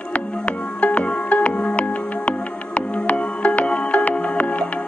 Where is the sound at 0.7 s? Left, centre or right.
Left.